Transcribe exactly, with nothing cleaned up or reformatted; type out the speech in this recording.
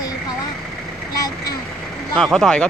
เพราะว่าเราอ่ะ อ่าเขาถอยก็